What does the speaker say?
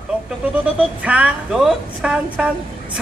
똑똑똑똑똑 창. 또 창, 창.